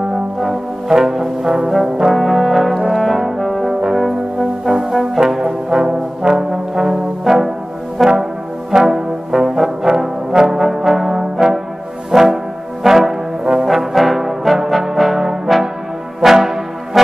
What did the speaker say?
(no speech)